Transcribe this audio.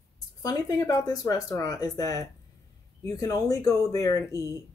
Funny thing about this restaurant is that you can only go there and eat.